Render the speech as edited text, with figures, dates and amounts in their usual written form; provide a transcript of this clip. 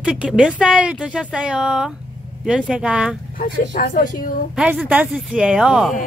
어떻게 몇 살 드셨어요? 연세가? 85이요. 85이에요. 네.